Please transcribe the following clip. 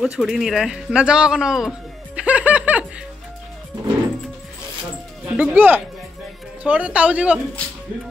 वो छोड़ ही नहीं रहा है ना, जाओ ना वो। डुग्गू छोड़ दे ताऊ जी को।